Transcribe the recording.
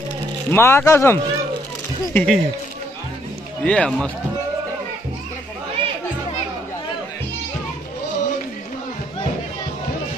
माँ कसम। ये है मस्त।